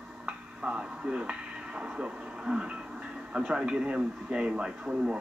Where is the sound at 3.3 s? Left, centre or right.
Centre.